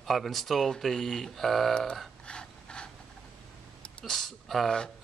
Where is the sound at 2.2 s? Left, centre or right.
Centre.